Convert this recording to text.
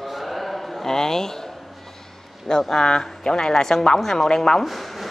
Đấy. Được, chỗ này là sơn bóng hay màu đen bóng.